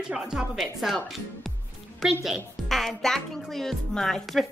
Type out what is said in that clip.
On top of it, so great day. And that concludes my thrift